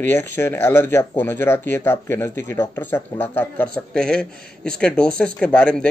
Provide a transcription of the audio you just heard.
Reaction, allergy आपको नजर आती है तो आपके नज़दीकी डॉक्टर से आप मुलाकात कर सकते हैं। इसके डोसेस के बारे में।